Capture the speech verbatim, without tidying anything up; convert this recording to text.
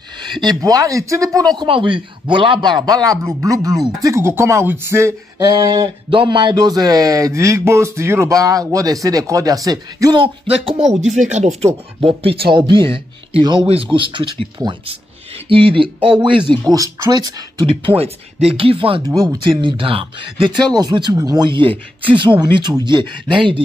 If Buhari, if Tinubu not come out with Bolaba, Bala Blue, Blue, Blue, I think we go come out with say, eh, don't mind those, uh, the Igbos, the Yoruba, what they say they call themselves. You know, they come out with different kind of talk. But Peter Obi, eh, he always goes straight to the point. He they always they go straight to the point. They give am the way we take need am. They tell us what we want hear, things what we need to hear. Now they